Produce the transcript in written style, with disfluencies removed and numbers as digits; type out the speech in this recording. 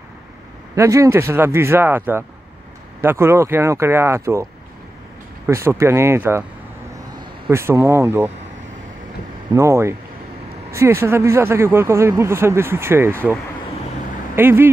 La gente è stata avvisata da coloro che hanno creato questo pianeta, questo mondo, noi. Sì, è stata avvisata che qualcosa di brutto sarebbe successo. E i